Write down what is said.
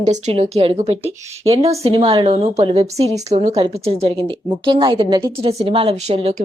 ఇండస్ట్రీలోకి అడుగుపెట్టి ఎన్నో సినిమాలలోనూ పలు వెబ్ సిరీస్ లోనూ కనిపించడం జరిగింది. ముఖ్యంగా ఇతడు నటించిన సినిమాల విషయంలోకి